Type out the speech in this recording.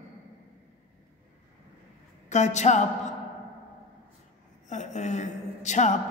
का छाप।